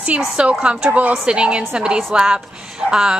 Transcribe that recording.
Seems so comfortable sitting in somebody's lap.